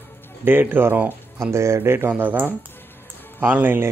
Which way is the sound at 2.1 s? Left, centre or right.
Right.